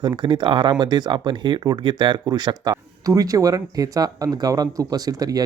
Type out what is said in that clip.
खणखणीत आहारामध्येच आपण हे रोडगे तयार करू शकता. तुरीचे वरण, ठेचा आणि गावरान तूप असेल तर या.